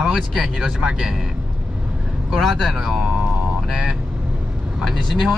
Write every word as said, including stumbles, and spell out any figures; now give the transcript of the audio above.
山口県、広島県、この辺りのね、まあ、西日本。